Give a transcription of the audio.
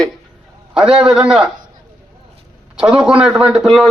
అదేవిధంగా చదువుకునేటువంటి పిల్లలు.